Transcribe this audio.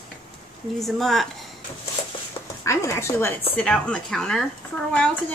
Use them up. I'm going to actually let it sit out on the counter for a while today.